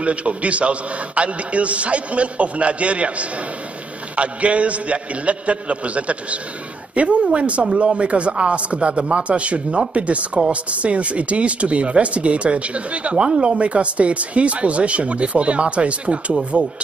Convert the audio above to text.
Of this house and the incitement of Nigerians against their elected representatives. Even when some lawmakers ask that the matter should not be discussed since it is to be investigated, one lawmaker states his position before the matter is put to a vote.